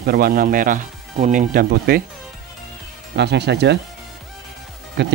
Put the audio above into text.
Berwarna merah, kuning, dan putih. Langsung saja.